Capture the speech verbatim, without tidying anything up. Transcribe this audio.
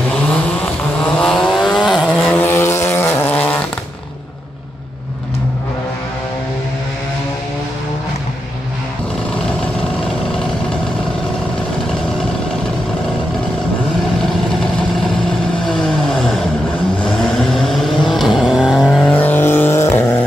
(no speech)